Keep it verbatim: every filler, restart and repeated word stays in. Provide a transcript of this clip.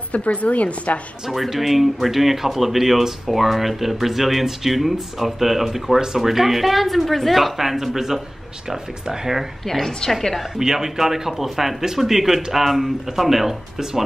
The Brazilian stuff. So we're doing we're doing a couple of videos for the Brazilian students of the of the course. So we're doing We've got fans in Brazil. We've got fans in Brazil. Just gotta fix that hair. Yeah, just check it out. Yeah, we've got a couple of fans. This would be a good um, a thumbnail. This one.